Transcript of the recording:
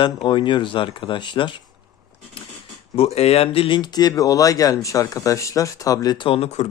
Oynuyoruz arkadaşlar. Bu AMD Link diye bir olay gelmiş arkadaşlar. Tableti onu kurdum.